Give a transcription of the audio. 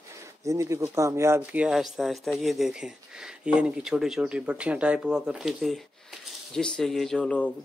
ज़िंदगी को कामयाब किया आहिस्ता आहिस्ता। ये देखें, ये इनकी छोटी छोटी भट्टियाँ टाइप हुआ करती थी, जिससे ये जो लोग।